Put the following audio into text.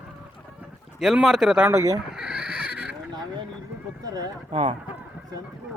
ಎಲ್ಲಿ ಮಾರ್ತೀರಾ ತಗೊಂಡೋಗಿ? ನಾವೇನು ಇಲ್ಲೂ ಬರ್ತಾರೆ. ಹಾಂ. ಸಂತಗೂ.